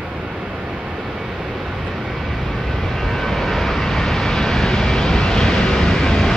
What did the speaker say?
(no speech)